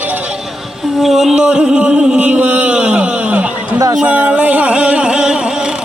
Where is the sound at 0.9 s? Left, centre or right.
Centre.